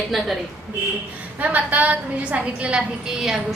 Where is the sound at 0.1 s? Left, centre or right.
Centre.